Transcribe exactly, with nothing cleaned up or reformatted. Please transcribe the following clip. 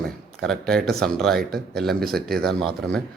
കറക്റ്റായിട്ട് സെൻറ്ററായിട്ട് L M B set ചെയ്താൽ മാത്രമേ.